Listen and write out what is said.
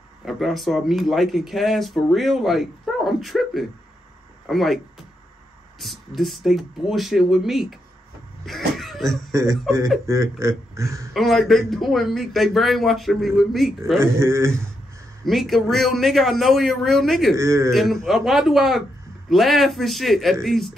After I saw me liking Cass for real, like, bro, I'm tripping. I'm like, this they bullshit with Meek. I'm like, they doing Meek. They brainwashing me with Meek, bro. Meek a real nigga. I know he a real nigga. Yeah. And why do I laugh and shit at these?